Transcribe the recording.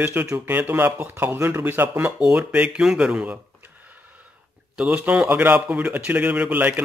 Waste हो चुके हैं, तो मैं आपको 1000 रुपीज़ आपको मैं और पे क्यों करूँगा। तो दोस्तों अगर आपको वीडियो अच्छी लगे तो वीडियो को लाइक करना।